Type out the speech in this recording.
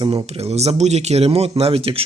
Самого приладу. За будь-який ремонт, навіть якщо